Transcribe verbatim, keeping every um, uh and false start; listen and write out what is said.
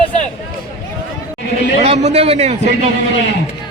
Madam, ಮುಂದೆ ಬನ್ನಿ.